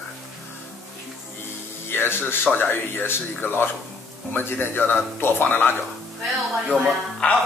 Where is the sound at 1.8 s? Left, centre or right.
Left.